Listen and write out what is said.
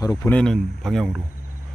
바로 보내는 방향으로.